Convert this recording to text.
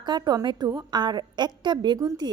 পাকা টমেটো আর একটা বেগুন দিয়ে।